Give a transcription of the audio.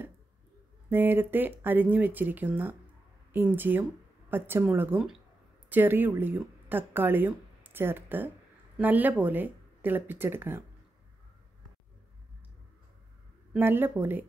നേരത്തെ അരിഞ്ഞു വെച്ചിരിക്കുന്ന ഇഞ്ചിയും പച്ചമുളകും ചെറിയുള്ളിയും തക്കാളിയും ചേർത്ത് നല്ലപോലെ തിളപ്പിച്ചെടുക്കണം. നല്ലപോലെ.